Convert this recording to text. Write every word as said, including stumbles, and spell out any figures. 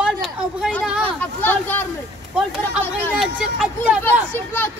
بغيناها بلاك ارمي، والفرقة بغيناها تجي قدامها.